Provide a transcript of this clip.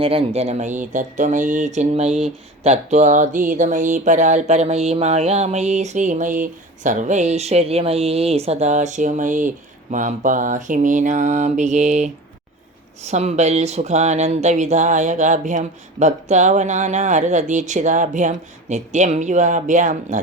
നിരഞ്ജനമയീ തത്വമയീ ചിന്മയീ തത്വാതീതമയീ പരാൽപരമയീ മായാമയീ ശ്രീമയീ സർവൈശ്വര്യമയീ സദാശിവമയീ മാം പാഹി മീനാംബികേ. സമ്പൽ സുഖാനന്ദവിധായകാഭ്യാം ഭക്താവനാനാരദീക്ഷിതാഭ്യാം നിത്യം യുവാഭ്യാം.